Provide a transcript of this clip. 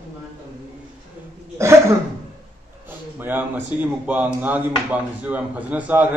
ꯃꯌꯥꯝ ꯉꯁꯤꯒꯤ ꯃꯨꯛꯕꯥꯡ, ꯉꯥꯒꯤ ꯃꯨꯛꯕꯥꯡꯁꯤꯁꯨ ꯌꯥꯝ ꯐꯖꯅ ꯆꯥꯈ꯭ꯔꯦ꯫